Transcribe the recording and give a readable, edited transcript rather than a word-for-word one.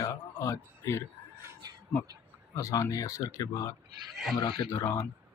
आज फिर अज़ान असर के बाद उम्रा के दौरान।